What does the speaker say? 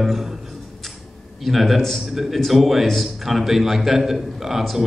You know, it's always kind of been like that, that art's always